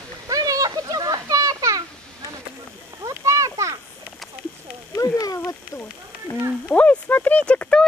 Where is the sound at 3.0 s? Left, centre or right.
Right.